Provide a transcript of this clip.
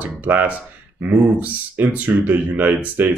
Blast moves into the United States.